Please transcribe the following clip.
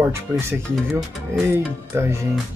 Forte pra esse aqui, viu? Eita, gente.